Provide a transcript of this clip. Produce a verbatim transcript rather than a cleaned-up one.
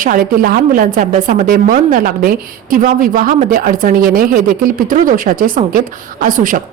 शाळेतील लहान मुलांच्या अभ्यासामध्ये मन न लागणे किंवा विवाहामध्ये अडचण येणे हे देखील पितृदोषाचे संकेत असू शकतात.